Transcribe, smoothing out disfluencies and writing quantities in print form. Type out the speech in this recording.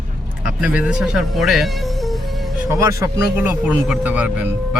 আপনি বিদেশে আসার পরে সবার স্বপ্নগুলো পূরণ করতে পারবেন।